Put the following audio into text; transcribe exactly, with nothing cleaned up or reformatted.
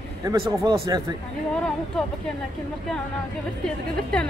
Imise qofoodaa sixirtay? Aniga hore aan u toobakeen, laakiin markaan gabarteeda gabartaan.